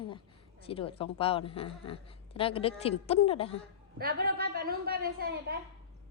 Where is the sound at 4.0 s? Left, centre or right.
Right.